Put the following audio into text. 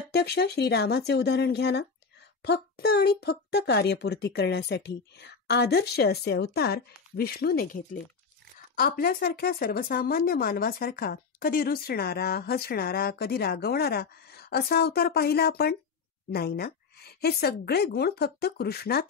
प्रत्यक्ष श्रीरामाचे उदाहरण घ्या ना. फक्त आणि फक्त कार्यपूर्ती करण्यासाठी आदर्श असे अवतार विष्णूने घेतले. आपल्यासारख्या सर्वसामान्य मानवासारखा कधी रुसणारा, हसणारा, कधी रागवणारा असा अवतार पाहिला आपण? नाही ना. हे सगळे गुण फक्त कृष्णात.